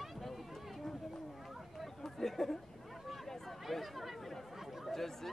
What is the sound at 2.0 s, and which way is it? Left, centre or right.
Speech, centre.